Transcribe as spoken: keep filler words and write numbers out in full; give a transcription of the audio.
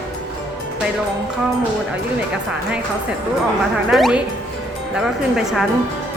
ไปลงข้อมูลเอายื่นเอกสารให้เขาเสร็จปุ๊บออกมาทางด้านนี้ แล้วก็ขึ้นไปชั้น